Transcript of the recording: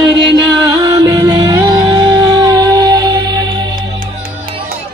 ना मिले।